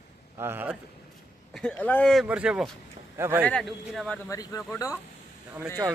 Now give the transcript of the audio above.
હા હા, અલા એ મરશે બો. હે ભાઈ. ડૂબકી ના માર તો મરીશ પેલો કોટો. અમે ચાલ.